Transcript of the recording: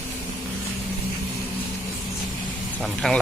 ส่วนข้าง